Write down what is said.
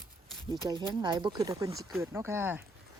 ดีใจแฮงหลายบ่คิดว่าเพิ่นสิเกิดเนาะค่ะ